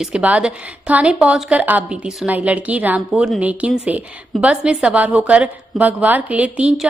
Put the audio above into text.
जिसके बाद थाने पहुंचकर आप बीती सुनाई। लड़की रामपुर नेकिन से बस में सवार होकर भगवार के लिए 3-4